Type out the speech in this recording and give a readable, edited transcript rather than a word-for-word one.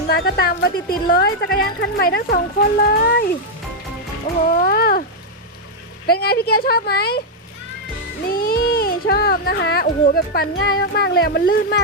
มาก็ตามมาติดๆเลยจักรยานคันใหม่ทั้งสองคนเลย โอ้โห เป็นไงพี่เกลชอบไหม นี่ชอบนะคะ โอ้โห แบบปั่นง่ายมากๆเลยอะมันลื่นมาก